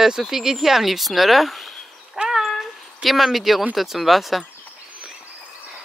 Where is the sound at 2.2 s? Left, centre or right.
Centre.